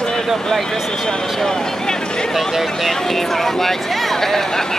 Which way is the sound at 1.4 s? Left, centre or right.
Centre.